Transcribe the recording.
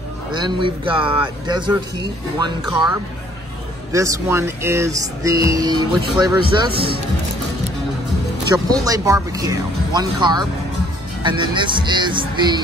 Then we've got Desert Heat, 1 carb. This one is the, which flavor is this? Chipotle barbecue, 1 carb. And then this is the